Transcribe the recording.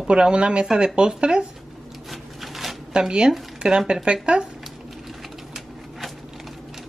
Por una mesa de postres también quedan perfectas.